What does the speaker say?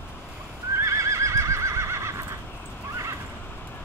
(no speech)